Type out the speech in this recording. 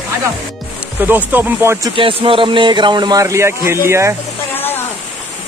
तो दोस्तों अब हम पहुंच चुके हैं इसमें और हमने एक राउंड मार लिया है, खेल लिया है।